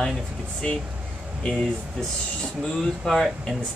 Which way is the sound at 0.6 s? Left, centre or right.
Centre.